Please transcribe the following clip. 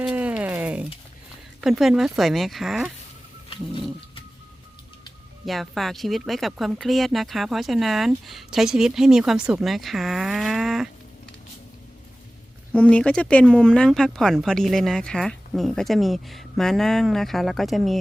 ย เพื่อนๆว่าสวยไหมคะ นี่ อย่าฝากชีวิตไว้กับความเครียดนะคะ เพราะฉะนั้นใช้ชีวิตให้มีความสุขนะคะ มุมนี้ก็จะเป็นมุมนั่งพักผ่อนพอดีเลยนะคะ นี่ก็จะมีม้านั่งนะคะ แล้วก็จะมี